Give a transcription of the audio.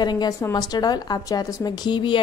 करेंगे इसमें mustard oil, आप चाहे तो इसमें घी भी।